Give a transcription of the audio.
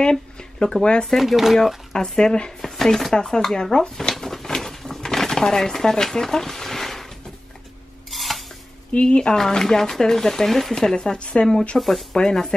Lo que voy a hacer, yo voy a hacer 6 tazas de arroz para esta receta. Y ya ustedes depende, si se les hace mucho, pues pueden hacer.